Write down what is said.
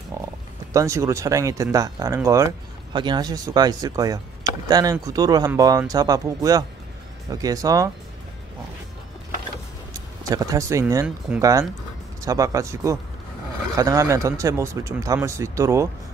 어떤 식으로 촬영이 된다라는 걸 확인하실 수가 있을 거예요. 일단은 구도를 한번 잡아 보고요. 여기에서 제가 탈 수 있는 공간 잡아 가지고 가능하면 전체 모습을 좀 담을 수 있도록.